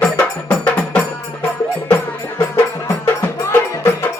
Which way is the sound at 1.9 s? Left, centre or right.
Left.